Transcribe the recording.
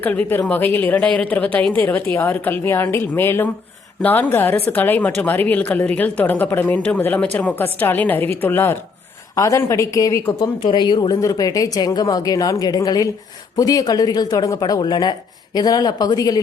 கல்வி பெறும் வகையில் 2025-26 கல்வியாண்டில் மேலும் 4 அரசு கலை மற்றும் அறிவியல் கல்லூரிகள் தொடங்கப்படும் என்று முதலமைச்சர் மு.க. ஸ்டாலின் அறிவித்துள்ளார். அதன்படி கேவி குப்பம், துறையூர், உளுந்தூர்பேட்டை, செங்கம் ஆகிய 4 இடங்களில் புதிய கல்லூரிகள் தொடங்கப்பட உள்ளன. இதனால் அப்பகுதிகளில்